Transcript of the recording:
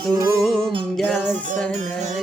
Gelsene.